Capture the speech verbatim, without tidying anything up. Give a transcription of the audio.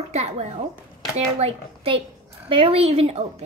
That well. They're like, they barely even open.